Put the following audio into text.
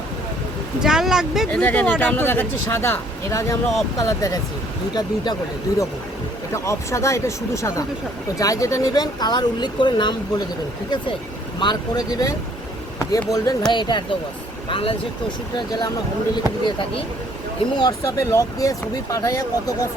যার লাগবে দ্রুত এই দেখেন, এটা আমরা অর্ডার করবেন। দেখাচ্ছি সাদা, এর আগে আমরা অফ কালার দেখাচ্ছি, দুইটা দুইটা করে দুই রকম। এটা অফ সাদা, এটা শুধু সাদা। শুধু সাদা। তো যাই যেটা নেবেন কালার উল্লেখ করে নাম বলে দেবেন, ঠিক আছে? মার্ক করে দেবেন, দিয়ে বলবেন ভাই এটা এত গজ। বাংলাদেশের 64টা জেলা আমরা হোম ডেলিভারি দিয়ে থাকি। ইমো হোয়াটসঅ্যাপে লক দিয়ে ছবি পাঠাইয়া কত গজ।